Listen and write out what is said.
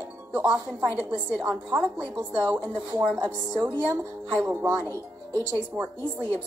You'll often find it listed on product labels, though, in the form of sodium hyaluronate. HA is more easily absorbed.